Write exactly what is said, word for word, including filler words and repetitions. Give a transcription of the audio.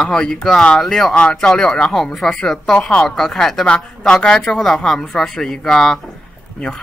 然后一个六啊，赵六，然后我们说是逗号隔开，对吧？逗号隔开之后的话，我们说是一个女孩。